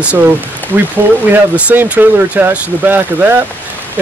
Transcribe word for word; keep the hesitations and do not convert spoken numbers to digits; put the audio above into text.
So we pull, we have the same trailer attached to the back of that.